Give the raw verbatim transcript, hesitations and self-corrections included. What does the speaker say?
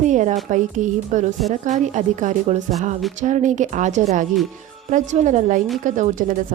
ಪೈಕಿ ಇಬ್ಬರು ಸರಕಾರಿ ಅಧಿಕಾರಿಗಳು ಸಹ ವಿಚಾರಣೆಗೆ ಹಾಜರಾಗಿ ಪ್ರಜ್ವಲರ ಲೈಂಗಿಕ ದೌರ್ಜನ್ಯದ.